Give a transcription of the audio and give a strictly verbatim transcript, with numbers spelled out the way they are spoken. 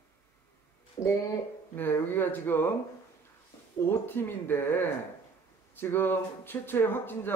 네. 네, 여기가 지금 오 팀인데 지금 최초의 확진자.